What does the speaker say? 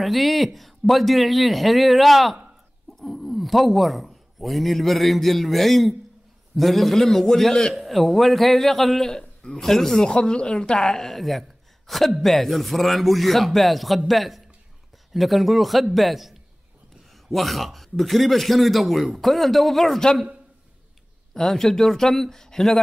عليه، بل دير عليه الحريره مفور. ويني البريم ديال البهيم ديال الغلم هو اللي كيليق الخبز تاع ذاك خباز ديال الفران بوجيهه. خباز خباز، حنا كنقولوا خباز. واخا بكري باش كانوا يضويو؟ كنا نضويو بالرتم، نشدو الرتم حنا.